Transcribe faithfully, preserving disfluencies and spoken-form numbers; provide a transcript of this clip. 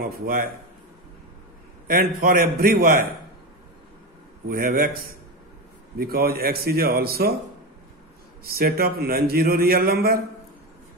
Of y, and for every y we have x, because x is also set of non-zero real number.